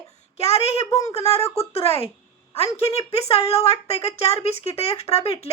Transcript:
की अरे, हे भुंकणारं कुत्रं आहे, आणखीन हे पिसाळलं वाटतंय का? चार बिस्किट एक्स्ट्रा भेटले.